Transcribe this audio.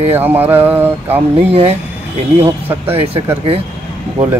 ये हमारा काम नहीं है, ये नहीं हो सकता, ऐसे करके बोले।